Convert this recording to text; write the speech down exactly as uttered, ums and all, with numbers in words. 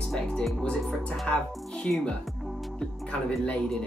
Expecting was it for it to have humour kind of laid in it.